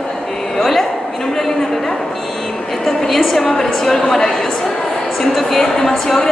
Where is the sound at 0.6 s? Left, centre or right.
Centre.